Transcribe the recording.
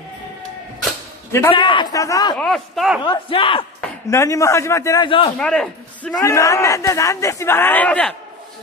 出た来たぞ。よっしゃ。よっしゃ。何も始まってないぞ。閉まれ閉まれ。閉まんなんだ。なんで閉まらねえんだ。